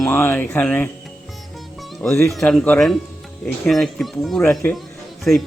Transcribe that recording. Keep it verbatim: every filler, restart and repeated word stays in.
মা এখানে অধিষ্ঠান করেন। এখানে একটি পুকুর আছে, সেই।